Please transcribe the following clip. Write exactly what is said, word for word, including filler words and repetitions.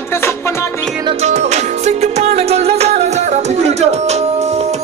इथं इथं.